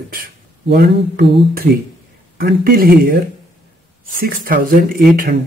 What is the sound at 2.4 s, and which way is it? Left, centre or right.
Speech, right.